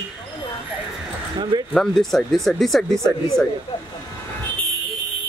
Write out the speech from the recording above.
Ma'am, wait. Ma'am, this side, this side, this side, this side, this side.